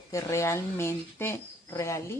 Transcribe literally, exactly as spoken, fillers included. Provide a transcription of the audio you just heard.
Que realmente realiza.